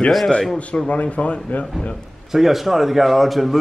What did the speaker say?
Yeah, still running fine. Yeah. So yeah, I started the garage and